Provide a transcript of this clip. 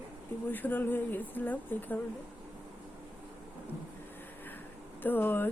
Emotional হয়ে গেছিলাম এই কারণে। তো।